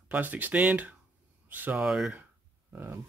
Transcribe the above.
Plastic stand, so